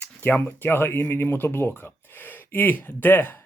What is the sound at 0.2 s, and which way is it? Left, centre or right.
Speech, left.